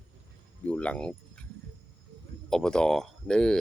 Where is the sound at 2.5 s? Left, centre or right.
Centre.